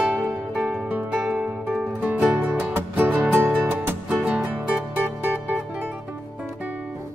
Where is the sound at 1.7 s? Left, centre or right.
Right.